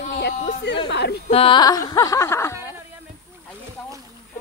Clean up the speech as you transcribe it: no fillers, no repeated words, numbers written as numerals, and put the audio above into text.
Mi jacuzzi de mármol. Ah.